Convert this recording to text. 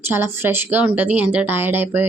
చాలా ఫ్రెష్గా ఉంటుంది. ఎంత టైర్డ్ అయిపోయి.